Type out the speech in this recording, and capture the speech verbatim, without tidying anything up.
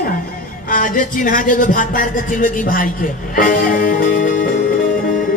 आजे चिन्हा जेबे भातार के चिन्हबे की भाई के।